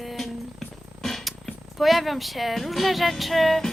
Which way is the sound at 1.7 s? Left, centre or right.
Centre.